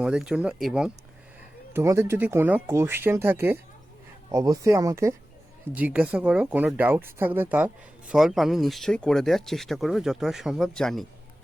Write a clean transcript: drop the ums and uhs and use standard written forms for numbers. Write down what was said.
তোমাদের জন্য। এবং তোমাদের যদি কোনো কোশ্চেন থাকে, অবশ্যই আমাকে জিজ্ঞাসা করো। কোনো ডাউটস থাকলে তার সলভ আমি নিশ্চয়ই করে দেওয়ার চেষ্টা করবো, যতটা সম্ভব জানি।